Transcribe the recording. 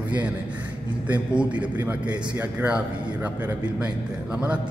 In tempo utile prima che si aggravi irreparabilmente la malattia.